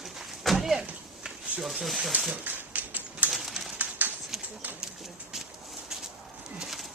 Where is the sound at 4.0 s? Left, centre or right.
Right.